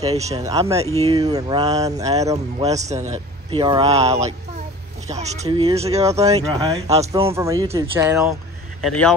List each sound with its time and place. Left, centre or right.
0.0 s speech: centre
8.8 s speech: centre